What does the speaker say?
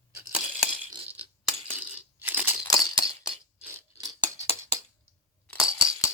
(no speech)